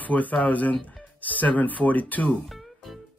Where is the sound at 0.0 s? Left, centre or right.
Left.